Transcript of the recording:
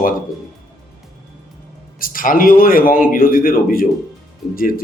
সভাধিপতি। স্থানীয় এবং বিরোধীদের অভিযোগ যে